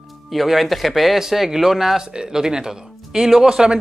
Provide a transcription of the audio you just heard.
Y obviamente GPS, GLONASS, lo tiene todo. Y luego solamente